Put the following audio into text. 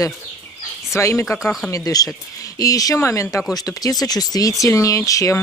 Своими какахами дышит. И еще момент такой, что птица чувствительнее, чем